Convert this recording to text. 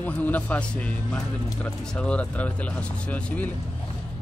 En una fase más democratizadora a través de las asociaciones civiles.